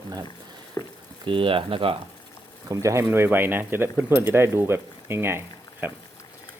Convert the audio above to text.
นะครับ เกลือแล้วก็ ผมจะให้มันไวๆนะ จะได้เพื่อนๆจะได้ดูแบบง่ายๆครับ